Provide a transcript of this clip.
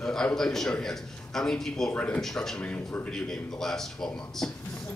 I would like to show hands. How many people have read an instruction manual for a video game in the last 12 months?